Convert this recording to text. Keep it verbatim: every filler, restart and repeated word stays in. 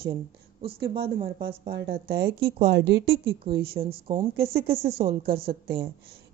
उसके बाद हमारे पास पार्ट आता है कि क्वाड्रेटिक इक्वेशंस को हम कैसे कैसे सॉल्व कर सकते हैं।